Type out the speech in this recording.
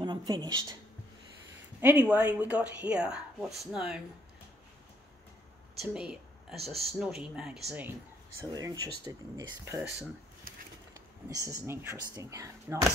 When I'm finished. Anyway, we got here what's known to me as a Snottie magazine. So we're interested in this person. And this is an interesting, nice.